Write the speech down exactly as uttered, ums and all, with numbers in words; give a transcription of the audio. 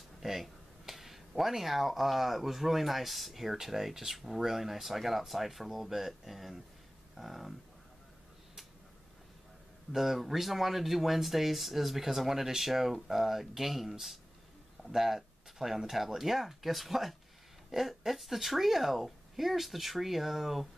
Hey. Well, anyhow, uh, it was really nice here today. Just really nice. So I got outside for a little bit, and um, the reason I wanted to do Wednesdays is because I wanted to show uh, games that to play on the tablet. Yeah, guess what? It, it's the Trio. Here's the Trio.